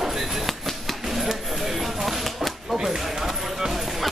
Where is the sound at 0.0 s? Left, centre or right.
Centre.